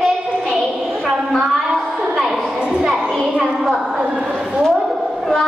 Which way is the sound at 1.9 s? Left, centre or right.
Centre.